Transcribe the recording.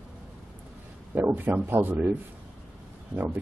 That will become positive, and that will